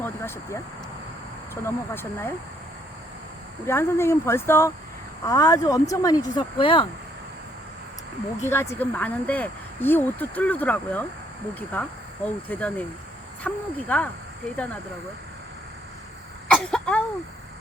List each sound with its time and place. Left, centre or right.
0.0 s a sound: centre
1.6 s speech: centre
3.7 s speech: centre
8.7 s speech: centre
16.5 s throat clearing: centre